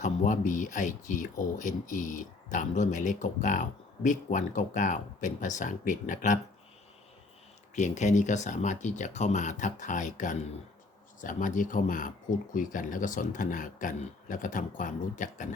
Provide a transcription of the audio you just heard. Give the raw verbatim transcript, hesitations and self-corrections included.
คำว่า B I G O N E ตามด้วยหมายเลข เก้าสิบเก้า Big One เก้าสิบเก้า เป็นภาษาอังกฤษนะครับ เพียงแค่นี้ก็สามารถที่จะเข้ามาทักทายกัน สามารถที่เข้ามาพูดคุยกัน แล้วก็สนทนากัน แล้วก็ทำความรู้จักกัน